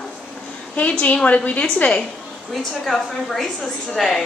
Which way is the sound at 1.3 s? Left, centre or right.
Left.